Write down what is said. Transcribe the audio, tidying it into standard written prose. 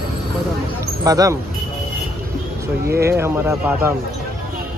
बादाम। सो ये है हमारा बादाम।